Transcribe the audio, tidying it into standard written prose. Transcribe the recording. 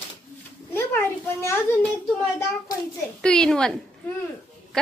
लय भारी, पण अजून एक तुम्हाला दाखवायचंय. 2 in 1.